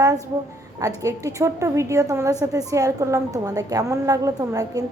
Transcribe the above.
আসবো। আজকে একটি ছোট্ট ভিডিও তোমাদের সাথে শেয়ার করলাম, তোমাদের কেমন লাগলো তোমরা কিন্তু।